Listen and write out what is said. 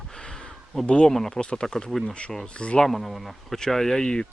Обломана, просто так от видно, що зламана вона. Хоча я її.